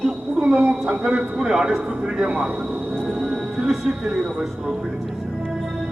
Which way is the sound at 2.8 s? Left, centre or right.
Right.